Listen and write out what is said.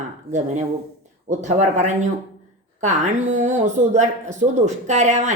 ഗമനവും. ഉദ്ധവർ പറഞ്ഞു: കാൺമൂ സുദുഷ്കരമ.